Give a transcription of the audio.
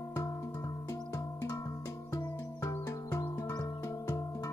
(no speech)